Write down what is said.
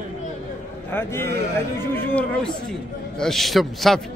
هذه 2 64. شتم صافي.